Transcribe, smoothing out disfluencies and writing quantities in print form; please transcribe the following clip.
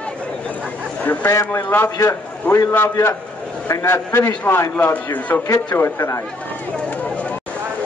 Your family loves you, we love you, and that finish line loves you, so get to it tonight.